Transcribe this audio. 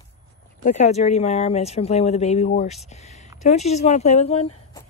Look how dirty my arm is from playing with a baby horse. Don't you just want to play with one?